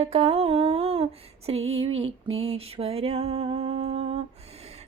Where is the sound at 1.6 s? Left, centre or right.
Right.